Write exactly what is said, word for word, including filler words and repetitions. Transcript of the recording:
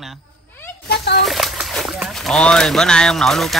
Nè. Ôi bữa nay ông nội nuôi cá.